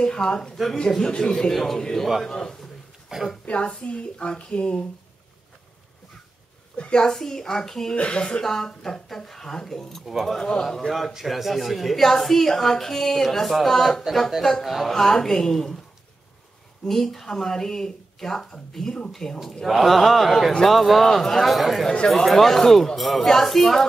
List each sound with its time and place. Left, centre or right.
0.0 s a woman's voice: centre
1.5 s a man's voice: centre
3.1 s a woman's voice: centre
3.4 s a woman's voice: left
6.8 s a woman's voice: left
7.1 s speech: centre
7.9 s a woman's voice: left
8.4 s a woman's voice: centre
10.4 s a woman's voice: centre
16.8 s a woman's voice: centre
19.6 s a woman's voice: centre